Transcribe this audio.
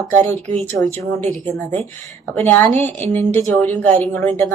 ആൾക്കാരായിരിക്കും ഈ ചോദിച്ചും കൊണ്ടിരിക്കുന്നത്. അപ്പോൾ ഞാൻ എന്റെ ജോലിയും കാര്യങ്ങളും എന്റെ.